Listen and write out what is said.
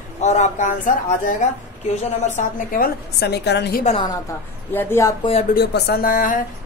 और आपका आंसर आ जाएगा। क्वेश्चन नंबर 7 में केवल समीकरण ही बनाना था। यदि आपको यह वीडियो पसंद आया है।